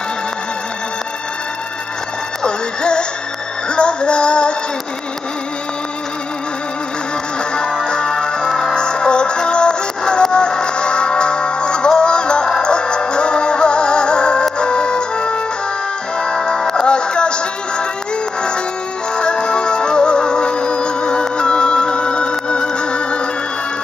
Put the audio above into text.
Lidé navrátí. Z oblohy mrak zvolna odplouvá a každý sklízí setvu svou.